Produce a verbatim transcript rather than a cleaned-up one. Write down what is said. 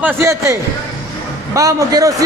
Siete. Vamos, quiero siete.